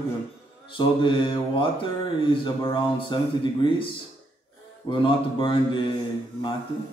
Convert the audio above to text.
So the water is around 70 degrees, will not burn the mate.